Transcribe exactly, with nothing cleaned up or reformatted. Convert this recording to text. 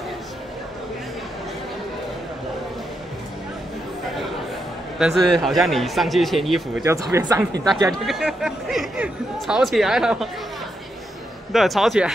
但是好像你上去签衣服，就周边商品，大家就吵起来了，对，吵起来。